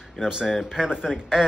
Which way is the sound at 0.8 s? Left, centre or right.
Centre.